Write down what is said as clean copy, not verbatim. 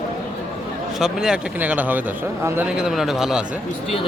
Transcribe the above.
সব মিলিয়ে একটা কেনাকাটা হবে দর্শক। আমদানি কিন্তু মোটামুটি ভালো আছে।